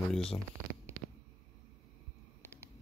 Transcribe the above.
Reason.